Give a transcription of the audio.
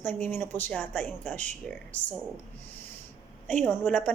Nagmi-menopause yata yung cashier. So, ayun, wala pa.